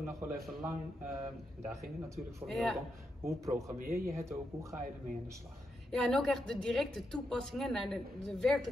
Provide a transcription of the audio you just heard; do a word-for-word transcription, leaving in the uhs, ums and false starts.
Nog wel even lang, uh, daar ging het natuurlijk voor een Ja. om. Hoe programmeer je het ook? Hoe ga je ermee aan de slag? Ja, en ook echt de directe toepassingen naar de, de werkelijke.